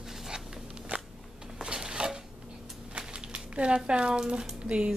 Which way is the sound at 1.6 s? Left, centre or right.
Centre.